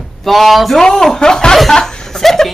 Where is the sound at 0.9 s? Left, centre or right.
Centre.